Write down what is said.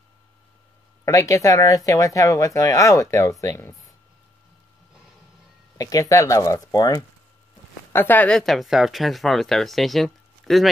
But I guess I don't understand what's happening, what's going on with those things. I guess that level is boring. That's how this episode of Transformers Devastation. This is my